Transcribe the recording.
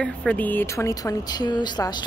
For the 2022/23